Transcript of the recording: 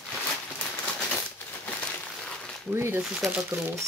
Ui, das ist aber groß.